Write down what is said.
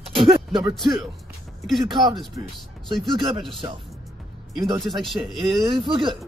Number 2, it gives you a confidence boost, so you feel good about yourself. Even though it tastes like shit, it feels good.